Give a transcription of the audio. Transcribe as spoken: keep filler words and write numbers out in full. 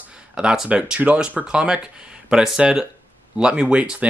That's about two dollars per comic. But I said, let me wait till the